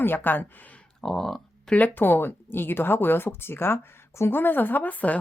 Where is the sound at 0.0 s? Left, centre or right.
Left.